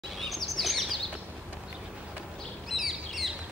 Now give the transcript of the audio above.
(no speech)